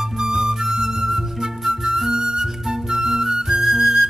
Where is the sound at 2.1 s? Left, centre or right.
Right.